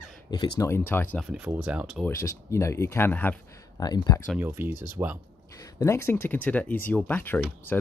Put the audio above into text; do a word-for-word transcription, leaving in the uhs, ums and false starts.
if it's not in tight enough and it falls out, or it's just, you know, it can have uh, impacts on your views as well. The next thing to consider is your battery. So